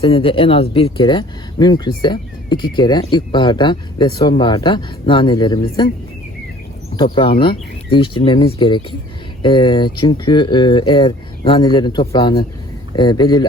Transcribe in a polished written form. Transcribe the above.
Senede en az bir kere, mümkünse iki kere ilkbaharda ve sonbaharda nanelerimizin toprağını değiştirmemiz gerekir. Çünkü eğer nanelerin toprağını belirli